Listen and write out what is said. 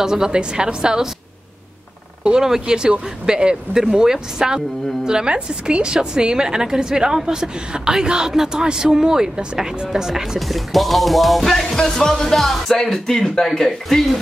Alsof dat hij scherp staat of zo. Gewoon om een keer zo er mooi op te staan. Zodat mensen screenshots nemen en dan kunnen ze weer aanpassen. Oh my god, Nathan is zo mooi. Dat is echt zijn truc. Maar allemaal. Breakfast van de dag zijn er 10, denk ik. 10.